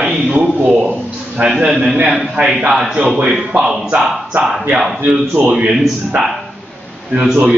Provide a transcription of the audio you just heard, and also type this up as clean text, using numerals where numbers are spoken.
应如果产生能量太大，就会爆炸炸掉，就是做原子弹，就是做。